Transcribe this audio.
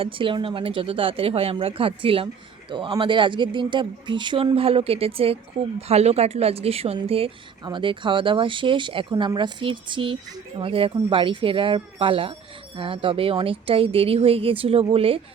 পাচ্ছিলাম না, মানে যত তাড়াতাড়ি হয় আমরা খাচ্ছিলাম। তো আমাদের আজকের দিনটা ভীষণ ভালো কেটেছে, খুব ভালো কাটলো আজকের সন্ধে। আমাদের খাওয়া দাওয়া শেষ, এখন আমরা ফিরছি, আমাদের এখন বাড়ি ফেরার পালা। তবে অনেকটাই দেরি হয়ে গিয়েছিলো বলে।